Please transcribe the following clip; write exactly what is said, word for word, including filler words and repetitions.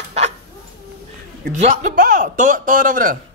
Drop the ball. Throw it, throw it over there.